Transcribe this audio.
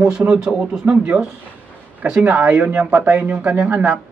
Sumusunod sa utos ng Diyos kasi nga ayaw niyang patayin yung kanyang anak.